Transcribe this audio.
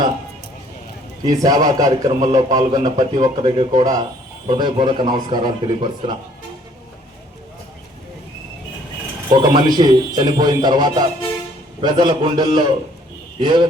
ఈ సేవా కార్యక్రమంలో పాల్గొన్న ప్రతి ఒక్కరికి కూడా హృదయపూర్వక నమస్కారాలు తెలియపరుస్తున్నా. ఒక మనిషి చనిపోయిన తర్వాత ప్రజల గుండెల్లో ఏ